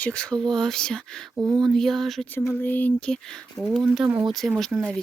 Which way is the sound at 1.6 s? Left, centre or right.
Centre.